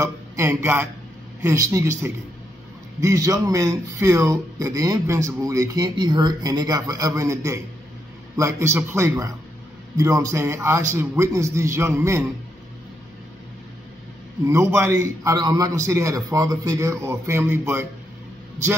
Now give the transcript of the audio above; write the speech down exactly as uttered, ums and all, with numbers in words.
Up and got his sneakers taken. These young men feel that they're invincible, they can't be hurt, and they got forever in a day. Like it's a playground. You know what I'm saying? I should witness these young men. Nobody, I I'm not gonna say they had a father figure or a family, but just